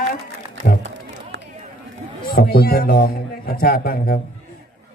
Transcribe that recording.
ครับ ขอบคุณท่านรองพัชชาติบ้างนะครับ